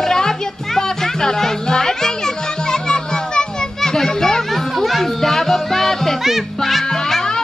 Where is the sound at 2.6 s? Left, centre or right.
Left.